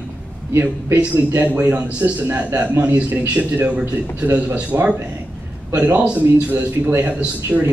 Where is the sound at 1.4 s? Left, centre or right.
Right.